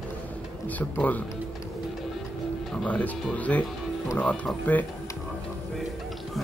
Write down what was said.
Il se pose. On va aller se poser pour le rattraper.